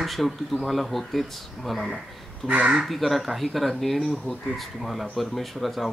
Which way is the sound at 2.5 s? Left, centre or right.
Right.